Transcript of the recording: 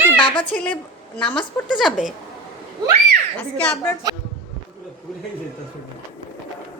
বাবা ছেলে নামাজ পড়তে যাবে আজকে? আপনার।